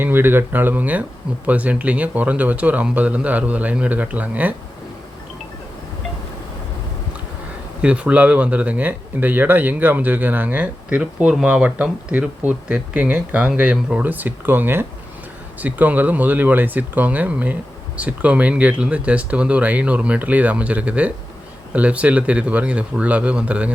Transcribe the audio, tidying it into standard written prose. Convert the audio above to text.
வீடு கட்டினாலுமுங்க 30 சென்ட்லிங்க குறைஞ்சபட்சம் ஒரு 50லேருந்து 60 லைன் வீடு கட்டலாங்க. இது ஃபுல்லாகவே வந்துடுதுங்க. இந்த இடம் எங்கே அமைஞ்சிருக்குனாங்க, திருப்பூர் மாவட்டம் Tiruppur தெற்குங்க, Kangeyam road சிட்கோங்க. சிட்கோங்கிறது Muthalipalayam சிட்கோங்க. SIDCO main கேட்லேருந்து just வந்து ஒரு 500 மீட்டர்லேயே இது அமைஞ்சிருக்குது. லெஃப்ட் சைடில் தெரியுது பாருங்கள், இது ஃபுல்லாகவே வந்துடுதுங்க.